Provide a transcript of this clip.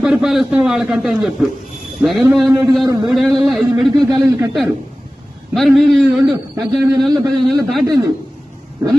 పరిపాలిస్తాం వాళ్ళకంటే అని చెప్పి. జగన్మోహన్ రెడ్డి గారు 3 ఏళ్లలో 5 మెడికల్ కాలేజీలు కట్టారు. మరి మీరు 18 నెలలు 15 నెలలు దాటింది. ఉన్న